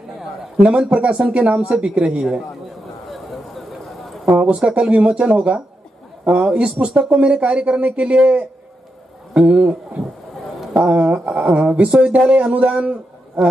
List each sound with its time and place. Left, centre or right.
0.6 s speech: right
3.1 s a sound: centre
4.4 s a man's voice: right